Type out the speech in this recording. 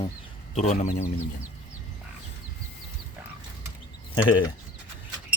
Turuan naman yung uminom yan.